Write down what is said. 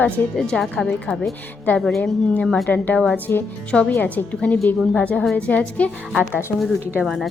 আছে, তো যা খাবে খাবে। তারপরে মাটনটাও আছে, সবই আছে। একটুখানি বেগুন ভাজা হয়েছে আজকে, আর তার সঙ্গে রুটিটা বানাচ্ছি।